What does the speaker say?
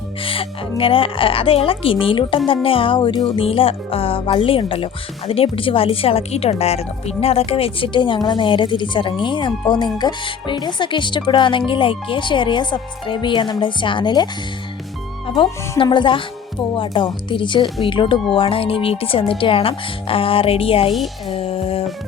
അങ്ങനെ അത് ഇളക്കി നീലൂട്ടൻ തന്നെ ആ ഒരു നീല വള്ളിയുണ്ടല്ലോ അതിനെ പിടിച്ച് വലിച്ചിളക്കിയിട്ടുണ്ടായിരുന്നു. പിന്നെ അതൊക്കെ വെച്ചിട്ട് ഞങ്ങൾ നേരെ തിരിച്ചിറങ്ങി. അപ്പോൾ നിങ്ങൾക്ക് വീഡിയോസൊക്കെ ഇഷ്ടപ്പെടുവാണെങ്കിൽ ലൈക്ക് ചെയ്യുക, ഷെയർ ചെയ്യുക, സബ്സ്ക്രൈബ് ചെയ്യുക നമ്മുടെ ചാനൽ. അപ്പോൾ നമ്മളിതാ പോവാട്ടോ, തിരിച്ച് വീട്ടിലോട്ട് പോവാണ്. ഇനി വീട്ടിൽ ചെന്നിട്ട് വേണം റെഡിയായി.